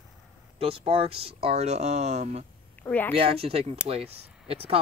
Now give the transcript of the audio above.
Those sparks are the reaction taking place. It's a